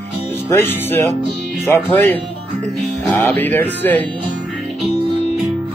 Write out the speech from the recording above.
Just brace yourself. Start praying. I'll be there to save you.